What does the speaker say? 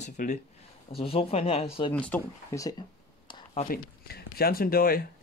Selvfølgelig. Og så sofaen her, jeg sidder i den stol, kan I se. Ret fint. Fjernsyn derovre.